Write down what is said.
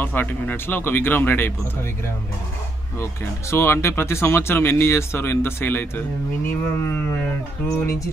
40 మినిట్స్లో ఒక విగ్రహం రెడీ అయిపోతుంది. ఒక విగ్రహం రెడీ. ఓకే అండి. సో అంటే ప్రతి సంవత్సరం ఎన్ని చేస్తారు, ఎంత సేల్ అవుతుంది? మినిమం 2 నుంచి